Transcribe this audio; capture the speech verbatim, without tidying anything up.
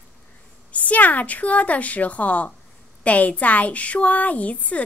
下车的时候得再刷一次。